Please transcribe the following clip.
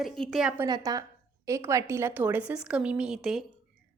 तर इथे आपण आता एक वाटीला थोडंसंच कमी मी इथे.